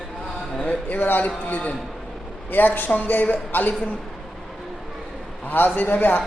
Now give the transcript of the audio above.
এবার আলিফ তুলে দেন একসঙ্গে। আলিফের হা যেভাবে।